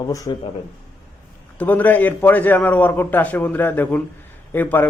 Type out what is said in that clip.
অবশ্যই পাবেন। তো বন্ধুরা, এরপরে যে আমার ওয়ার্কআউটটা আসে বন্ধুরা, দেখুন এরপরে।